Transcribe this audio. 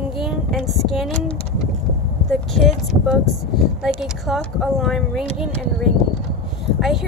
And scanning the kids' books like a clock alarm ringing and ringing. I hear.